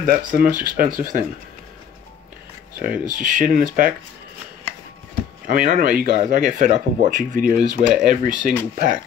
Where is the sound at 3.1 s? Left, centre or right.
Right.